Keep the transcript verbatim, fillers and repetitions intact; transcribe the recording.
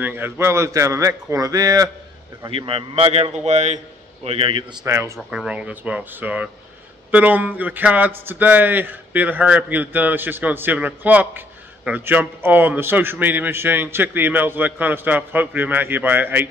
As well as down in that corner there, if I get my mug out of the way, we're going to get the snails rocking and rolling as well. So, bit on the cards today. Better hurry up and get it done. It's just gone seven o'clock. Gonna jump on the social media machine, check the emails, all that kind of stuff. Hopefully I'm out here by eight.